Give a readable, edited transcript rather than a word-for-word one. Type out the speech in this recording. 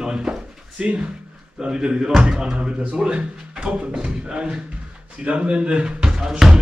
9, 10. Dann wieder die Dropkick anhaben mit der Sohle. Hopp, und mich ein. Sie dann wende, anstößen.